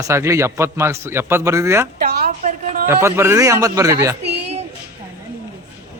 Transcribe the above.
Pass ಆಗ್ಲಿ. 70 marks, 70 ಬರ್ದಿದ್ಯಾ? Topper ಕಣೋ. 70 ಬರ್ದಿದ್ಯಾ, 80 ಬರ್ದಿದ್ಯಾ?